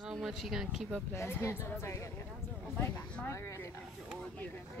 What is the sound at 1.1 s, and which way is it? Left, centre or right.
Speech, left.